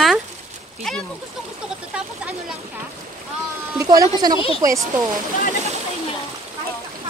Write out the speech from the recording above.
Ha? Alam mo, gustong gusto ko to. Tapos ano lang siya? Hindi ko alam kung saan ako pupwesto. Maghahanap ako sa inyo. Kahit.